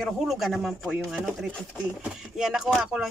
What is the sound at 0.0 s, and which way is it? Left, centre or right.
Speech, centre.